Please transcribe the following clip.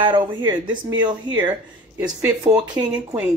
Over here, this meal here is fit for a king and queen.